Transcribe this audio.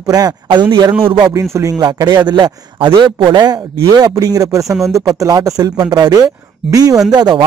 அது வந்து 200 ரூபாய் அப்படின்னு சொல்லுவீங்களா? கிடையாது இல்ல. அதே போல ஏ அப்படிங்கிற பர்சன் வந்து 10 லாட்டை செல் பண்றாரு, பி வந்து அதை